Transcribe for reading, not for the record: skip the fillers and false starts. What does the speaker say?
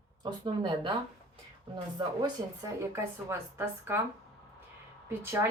Основне, да, у нас за осінь — це якась у вас тоска, печаль.